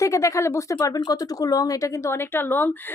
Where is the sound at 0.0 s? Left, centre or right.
Left.